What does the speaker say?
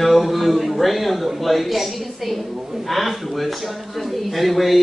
Who ran the place Yeah, you can see. afterwards. Anyway,